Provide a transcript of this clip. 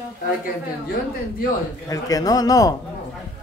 El que entendió, entendió. El que no, no.